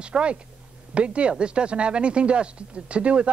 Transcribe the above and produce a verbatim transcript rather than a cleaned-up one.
Strike. Big deal. This doesn't have anything to, us, to do with